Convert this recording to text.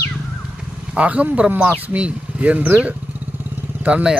அகம் பிரம்மாஸ்மி என்று தன்னை